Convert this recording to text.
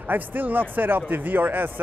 I've still not set up the VRS.